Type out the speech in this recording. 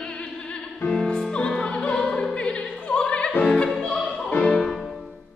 La spada lo colpì nel cuore e morto.